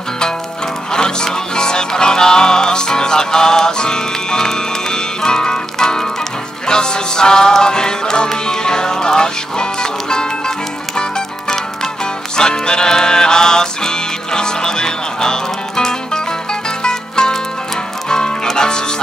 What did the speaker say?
Proč slunce pro nás nezachází? Kdo se s námi probíjel až k obzorům, za které nás vítr z hlubin hnal? Kdo na cestách